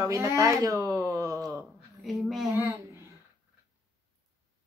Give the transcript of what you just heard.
Uwi na tayo. Amen.